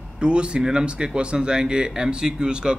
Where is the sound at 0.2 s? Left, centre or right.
Right.